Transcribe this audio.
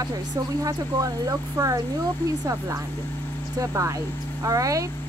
So we had to go and look for a new piece of land to buy. All right.